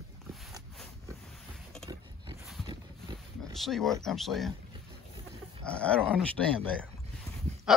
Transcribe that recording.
See what I'm saying? I don't understand that.